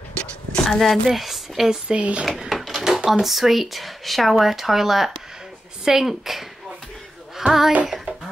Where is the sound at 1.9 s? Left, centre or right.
Right.